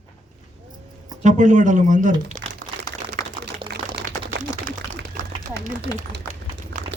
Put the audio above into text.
చప్పట్లు కొట్టాలమ్మ అందరూ.